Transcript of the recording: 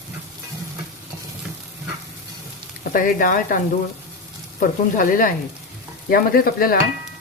आता हे डाळ तांदूळ परतून झालेलं आहे. यामध्येच आपल्याला